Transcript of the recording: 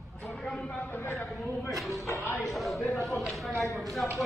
Ahí, de esa cosa que están ahí, porque sea.